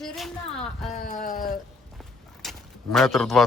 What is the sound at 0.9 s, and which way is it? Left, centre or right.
Speech, left.